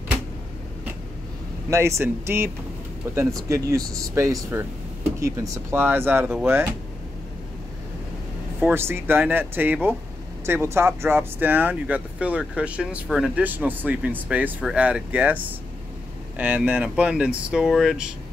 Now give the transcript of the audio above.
Nice and deep, but then it's good use of space for keeping supplies out of the way. 4-seat dinette table. Tabletop drops down. You've got the filler cushions for an additional sleeping space for added guests. And then abundant storage.